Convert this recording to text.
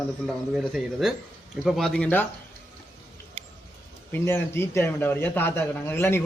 வந்து ஃபுல்லாக வந்து வேலை செய்கிறது. இப்போ பார்த்தீங்கன்னா பின்ன டீ டைம் வழியாக தாத்தாக்கு நாங்கள் இளநீ.